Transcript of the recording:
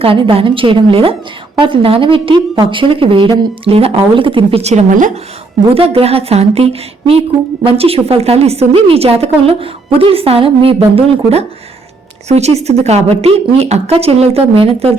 కానీ దానం చేయడం లేదా వాటిని నానబెట్టి పక్షులకి వేయడం లేదా ఆవులకు తినిపించడం వల్ల బుధ గ్రహ శాంతి మీకు మంచి సుఫలితాలు ఇస్తుంది. మీ జాతకంలో బుధుడి స్థానం మీ బంధువులను కూడా సూచిస్తుంది కాబట్టి మీ అక్క చెల్లెలతో మేనత్తలతో.